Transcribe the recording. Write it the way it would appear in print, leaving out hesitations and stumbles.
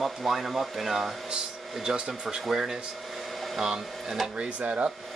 Up, line them up, and adjust them for squareness, and then raise that up.